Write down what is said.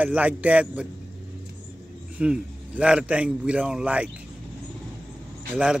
Like that, but a lot of things we don't like. A lot of